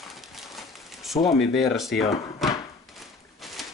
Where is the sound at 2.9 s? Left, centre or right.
Centre.